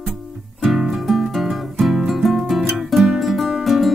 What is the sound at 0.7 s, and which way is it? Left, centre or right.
Music, centre.